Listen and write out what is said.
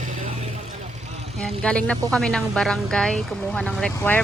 Ayan, galing na po kami ng barangay, kumuha ng requirement.